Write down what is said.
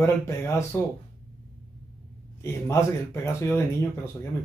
Era el Pegaso, y más el Pegaso yo de niño que lo subía mi